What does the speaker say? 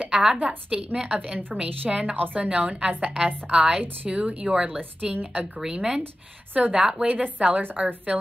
Add that statement of information, also known as the SI, to your listing agreement. So that way the sellers are